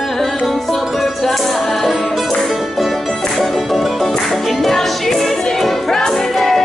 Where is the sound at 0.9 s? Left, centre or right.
Centre.